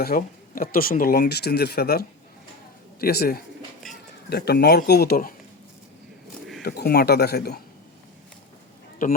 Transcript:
দেখাও, এত সুন্দর লং ডিস্টেন্সের ফেদার, ঠিক আছে। এটা একটা নর কবুতর, এটা খুমাটা দেখাই দাও। এটা।